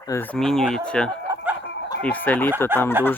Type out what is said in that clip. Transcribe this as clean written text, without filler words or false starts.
змінюється. І все літо там дуже.